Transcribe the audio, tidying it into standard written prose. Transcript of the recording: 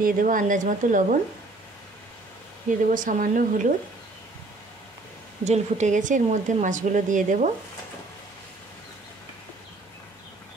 দিয়ে দেবো আন্দাজ মতো লবণ, দিয়ে দেবো সামান্য হলুদ। জল ফুটে গেছে, এর মধ্যে মাছগুলো দিয়ে দেবো।